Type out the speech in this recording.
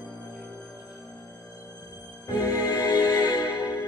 (no speech)